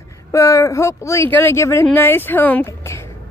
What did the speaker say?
We're hopefully gonna give it a nice home.